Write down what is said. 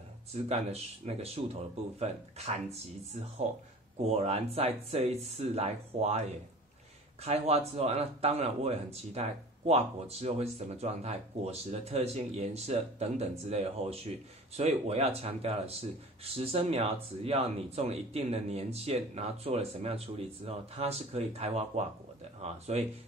枝干的那个树头的部分砍击之后，果然在这一次来花耶，开花之后，那当然我也很期待挂果之后会是什么状态，果实的特性、颜色等等之类的后续。所以我要强调的是，实生苗只要你种了一定的年限，然后做了什么样处理之后，它是可以开花挂果的啊。所以。